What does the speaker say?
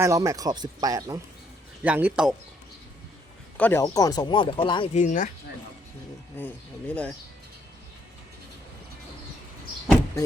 ล้อแม็กขอบ 18เนาะ อย่างนี้ตก ก็เดี๋ยวก่อนส่งมอบเดี๋ยวเขาล้างอีกทีนึงนะ ใช่ครับ นี่แบบนี้เลย